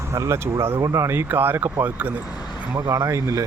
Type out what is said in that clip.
നല്ല ചൂട്. അതുകൊണ്ടാണ് ഈ കാരൊക്കെ പഴുക്കുന്നത്. നമ്മൾ കാണാൻ കഴിയുന്നില്ല.